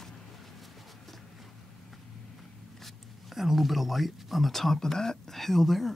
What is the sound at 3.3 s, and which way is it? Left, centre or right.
Speech, centre.